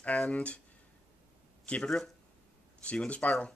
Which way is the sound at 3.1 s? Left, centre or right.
Left.